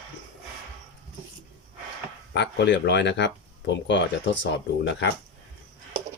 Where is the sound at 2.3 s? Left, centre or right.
Left.